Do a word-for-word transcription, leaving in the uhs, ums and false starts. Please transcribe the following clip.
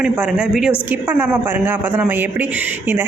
பண்ணி பாருங்கள். Video skip பண்ணாமல் பாருங்கள். அப்போ தான் நம்ம எப்படி இந்த